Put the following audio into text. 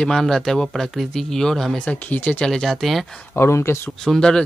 मान रहता है वो प्रकृति की ओर हमेशा खींचे चले जाते हैं और उनके सुंदर।